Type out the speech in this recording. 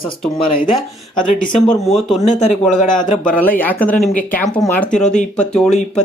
ತುಂಬಾನೇ ಇದೆ. ಆದರೆ ಡಿಸೆಂಬರ್ 31ನೇ ತಾರೀಕು ಒಳಗಡೆ ಆದರೆ ಬರಲ್ಲ. ಯಾಕಂದ್ರೆ ನಿಮಗೆ ಕ್ಯಾಂಪ್ ಮಾಡ್ತಿರೋದು 27.